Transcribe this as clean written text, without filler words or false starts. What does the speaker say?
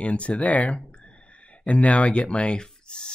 Into there. And now I get my